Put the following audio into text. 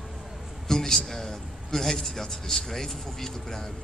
Toen heeft hij dat geschreven voor Wieger Bruin.